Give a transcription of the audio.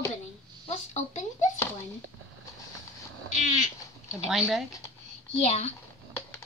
Opening. Let's open this one. The blind bag? Yeah.